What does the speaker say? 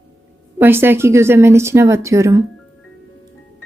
Baştaki gözlemenin içine batıyorum.